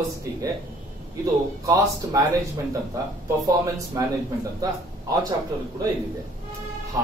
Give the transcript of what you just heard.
ಯೂನಿವರ್ಸಿಟಿಗೆ ಇದು cost management ಅಂತ, performance management ಅಂತ ಆ ಚಾಪ್ಟರ್ ಕೂಡ ಇದಿದೆ.